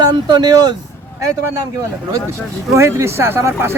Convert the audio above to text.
দুর্দান্ত নিউজ। এই তোমার নাম কি বলো? রোহিত বিশ্বাস। আমার পাশে।